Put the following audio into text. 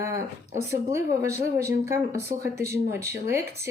Особливо важливо жінкам слухати жіночі лекції.